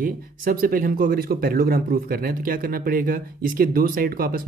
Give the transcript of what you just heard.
सबसे पहले हमको अगर इसको पैरेललोग्राम प्रूफ करना है तो क्या करना पड़ेगा, इसके दो साइड को आपस में।